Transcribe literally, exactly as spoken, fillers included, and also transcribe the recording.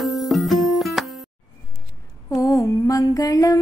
ఓం మంగళం.